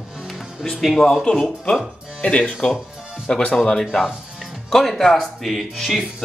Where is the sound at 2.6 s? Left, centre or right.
Left; by 6.0 s centre.